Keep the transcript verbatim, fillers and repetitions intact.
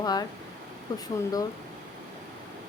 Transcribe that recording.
খুব সুন্দর।